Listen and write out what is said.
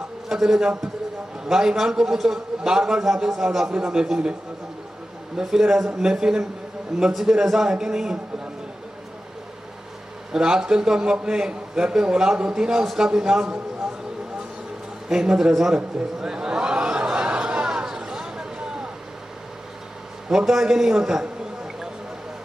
चले जाओ। भाई इमरान को पूछो, बार बार जाते हैं साउथ अफ्रीका महफिल में, महफिल मस्जिद रजा है कि नहीं है? और आजकल तो हम अपने घर पे औलाद होती है ना, उसका भी नाम अहमद रजा रखते हैं। होता है कि नहीं होता है?